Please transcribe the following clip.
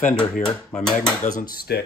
Fender here. My magnet doesn't stick.